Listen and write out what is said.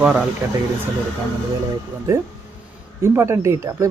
For all category சொல்லியிருக்காங்க. இந்த வேலைவாய்ப்பு வந்து important date apply.